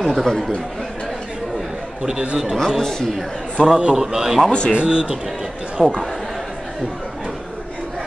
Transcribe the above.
持って帰ってきてんの。これでずっと眩しいやん。空と今日のライブ眩しい。ずっと撮っとってさ。こうか。うん。